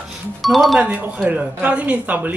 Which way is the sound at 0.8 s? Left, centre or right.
Right.